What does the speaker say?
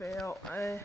Fail.